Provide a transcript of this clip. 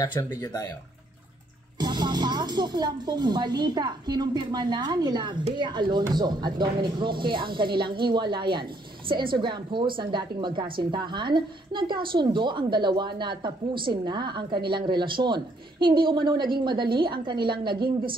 Reaction video tayo. Napapasok lang pong balita, kinumpirma na nila Bea Alonzo at Dominic Roque ang kanilang hiwalayan. Sa Instagram post ng dating magkasintahan, nagkasundo ang dalawa na tapusin na ang kanilang relasyon. Hindi umano naging madali ang kanilang naging